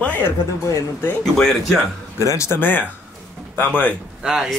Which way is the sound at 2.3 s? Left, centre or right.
Left.